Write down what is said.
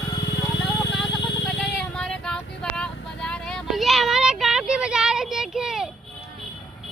ये हमारे गांव की बाजार है, हमारे गांव की बाजार है, देखे।